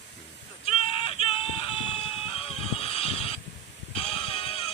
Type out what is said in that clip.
Dragon!